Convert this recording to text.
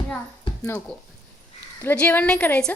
नको. तुला जेवण नाही करायचं?